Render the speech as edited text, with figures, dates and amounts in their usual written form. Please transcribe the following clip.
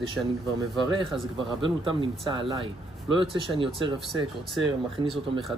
שאני כבר מברך, אז כבר רבנו תם נמצא עליי. לא יוצא שאני יוצר הפסק, עוצר, מכניס אותו מחדש.